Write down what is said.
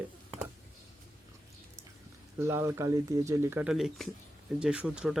লাল কালি দিয়ে যে লেখাটা যে সূত্রটা।